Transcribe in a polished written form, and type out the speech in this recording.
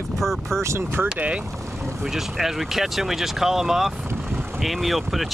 Per person per day. We just, as we catch them, we just call them off. Amy will put a